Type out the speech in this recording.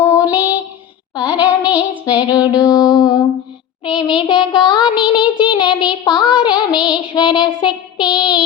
పరమేశ్వరుడు. ప్రమిదగా నిలిచినది పారమేశ్వర శక్తి.